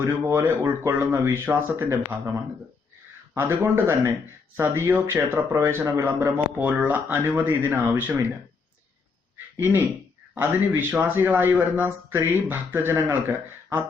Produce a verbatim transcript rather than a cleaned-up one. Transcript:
ഒരുപോലെ ഉൾക്കൊള്ളുന്ന വിശ്വാസത്തിന്റെ ഭാഗമാണിത്. അതുകൊണ്ട് തന്നെ സതിയോ ക്ഷേത്രപ്രവേശന വിളംബരമോ പോലുള്ള അനുമതി ഇതിനാവശ്യമില്ല. ഇനി അതിന് വിശ്വാസികളായി വരുന്ന സ്ത്രീ ഭക്തജനങ്ങൾക്ക്.